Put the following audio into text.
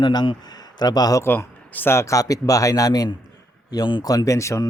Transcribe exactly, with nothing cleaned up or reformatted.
Ng trabaho ko sa kapitbahay namin, yung convention.